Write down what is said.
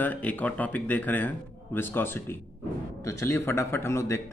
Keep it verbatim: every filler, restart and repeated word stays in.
एक और टॉपिक देख रहे हैं, विस्कोसिटी। तो चलिए फटाफट हम लोग देखते।